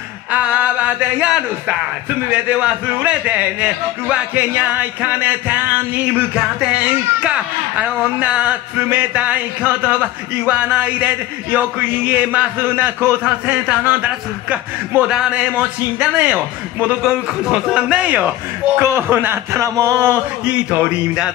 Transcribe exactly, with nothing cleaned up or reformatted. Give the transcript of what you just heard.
あばてやるさ、すべて忘れてねくわけにゃいかねえ。天に向かっていか。あんな冷たい言葉言わないで。よく言えますな、こうさせたの出すか。もう誰も死んだねよ。もどこことさねえよ。こうなったらもう一人だ。